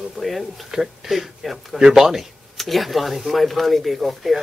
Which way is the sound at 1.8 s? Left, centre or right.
Centre.